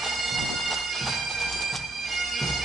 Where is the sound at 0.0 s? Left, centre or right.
Centre.